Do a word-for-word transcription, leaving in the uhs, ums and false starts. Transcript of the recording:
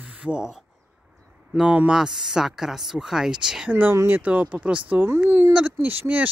No masakra, słuchajcie. No mnie to po prostu nawet nie śmieszy.